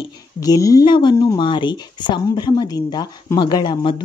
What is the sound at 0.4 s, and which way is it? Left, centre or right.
Speech, centre.